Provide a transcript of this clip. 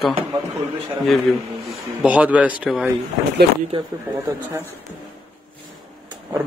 का ये व्यू बहुत बेस्ट है भाई, मतलब ये कैफे बहुत अच्छा है। और।